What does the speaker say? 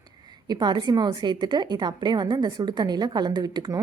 இப்போ அரிசி மாவு சேர்த்துட்டு இதை அப்படியே வந்து அந்த சுடு தண்ணியில் கலந்து விட்டுக்கணும்.